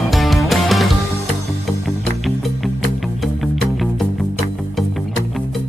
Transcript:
(no speech)